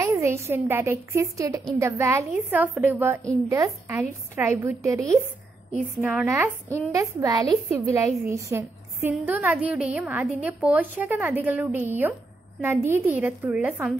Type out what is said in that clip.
Civilization that existed in the valleys of river Indus and its tributaries is known as Indus Valley Civilization. Sindhu നദിയുടെയും അതിന്റെ പോഷക നദികളുടെയും നദീതീരത്തുള്ള